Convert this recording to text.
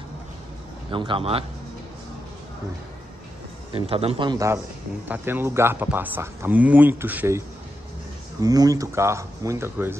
É um Camaro. Não tá dando pra andar, velho. Não tá tendo lugar pra passar. Tá muito cheio. Muito carro, muita coisa.